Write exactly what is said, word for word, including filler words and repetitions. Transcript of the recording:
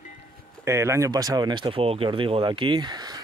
El año pasado, en este fuego que os digo de aquí,